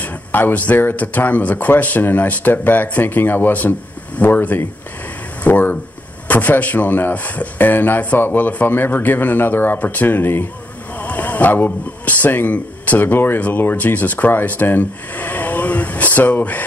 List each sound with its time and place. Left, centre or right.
0.0 s speech: left